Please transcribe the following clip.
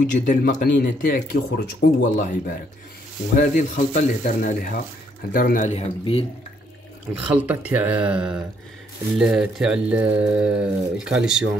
وجد المقنينه تاعك يخرج قوة الله يبارك. وهذه الخلطة اللي هدرنا عليها قبيل، الخلطة تاع الكالسيوم.